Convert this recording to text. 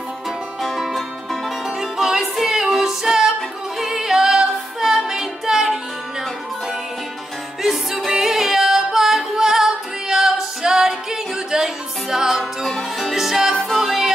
Pois eu já percorri a Alfama inteira e não vi. Subi ao Bairro Alto e ao Charquinho dei um salto. Já fui.